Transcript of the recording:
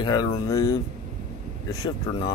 How to remove your shifter knob.